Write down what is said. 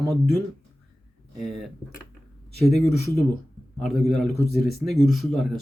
Ama dün şeyde görüşüldü bu. Arda Güler Ali Koç zirvesinde görüşüldü arkadaşlar.